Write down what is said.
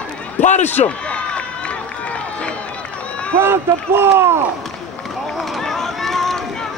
Punish him! Punt the ball!